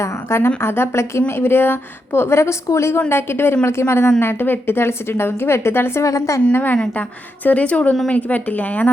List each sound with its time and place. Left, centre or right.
0.0 s a woman's voice: left
6.5 s speech: left